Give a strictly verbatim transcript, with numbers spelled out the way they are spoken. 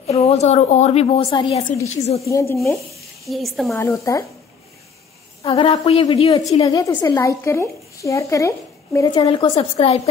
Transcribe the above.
Roles और और भी बहुत सारी ऐसी डिशेस होती हैं जिनमें ये इस्तेमाल होता है। अगर आपको ये वीडियो अच्छी लगे तो इसे लाइक करें, शेयर करें, मेरे चैनल को सब्सक्राइब करें।